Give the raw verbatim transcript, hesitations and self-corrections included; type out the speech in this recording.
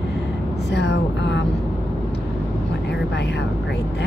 So, um, I want everybody to have a great day.